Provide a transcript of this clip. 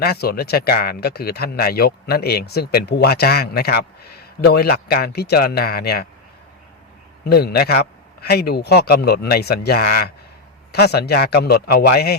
น้าส่วนราชการก็คือท่านนายกนั่นเองซึ่งเป็นผู้ว่าจ้างนะครับ โดยหลักการพิจารณาเนี่ย1นะครับให้ดูข้อกำหนดในสัญญา ถ้าสัญญากำหนดเอาไว้ให้